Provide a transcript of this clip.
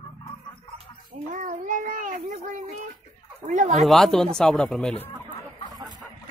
அது வாத்து வந்து சாப்பிடும் அப்புறமேலு.